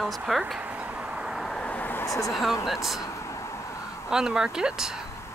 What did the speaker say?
Park. This is a home that's on the market.